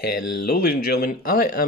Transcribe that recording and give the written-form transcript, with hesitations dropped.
Hello ladies and gentlemen, I am